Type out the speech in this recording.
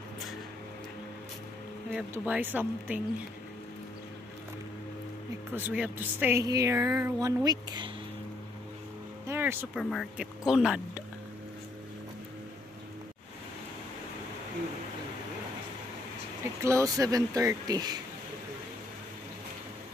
We have to buy something because we have to stay here 1 week. There, supermarket, Conad. They close 7:30.